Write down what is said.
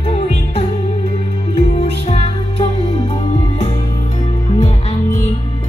Hội Tân du sa trong bùn lầy ngã nghiêng.